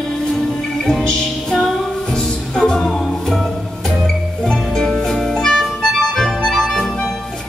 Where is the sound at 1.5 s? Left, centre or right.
Centre.